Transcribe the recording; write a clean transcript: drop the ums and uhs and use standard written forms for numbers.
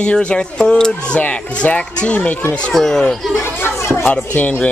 Here's our third Zach, Zach T, making a square out of Tangram.